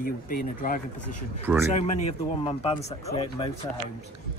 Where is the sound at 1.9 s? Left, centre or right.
Centre.